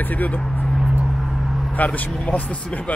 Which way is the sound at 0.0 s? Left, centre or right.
Left.